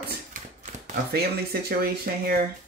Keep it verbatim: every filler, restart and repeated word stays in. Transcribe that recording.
A family situation here.